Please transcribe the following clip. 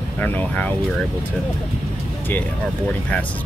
I don't know how we were able to get our boarding passes.